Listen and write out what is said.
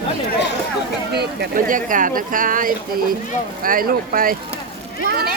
บรรยากาศนะคะ FC ไปลูกไป